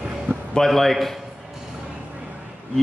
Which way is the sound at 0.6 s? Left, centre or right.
Centre.